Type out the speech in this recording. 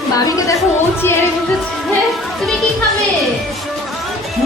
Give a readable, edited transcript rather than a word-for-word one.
বাবিকে দেখো, ও চেয়ারে বসেছে। তুমি কি খাবে?